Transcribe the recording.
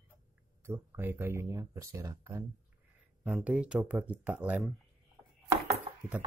Tuh kayu-kayunya berserakan. Nanti coba kita lem, kita.